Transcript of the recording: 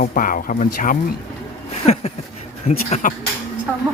เปล่าครับมันช้ำ มันช้ำ ช้ำ。